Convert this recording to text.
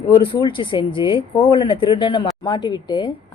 ஒரு சூழ்ச்சி செஞ்சு கோவலனை திருடன்னு மாட்டிவிட்டு.